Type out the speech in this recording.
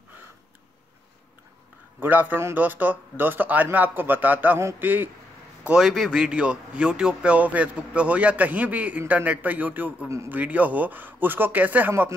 Good afternoon दोस्तों। आज मैं आपको बताता हूं कि कोई भी वीडियो यूट्यूब पे हो, फेसबुक पे हो या कहीं भी इंटरनेट पे यूट्यूब वीडियो हो, उसको कैसे हम अपना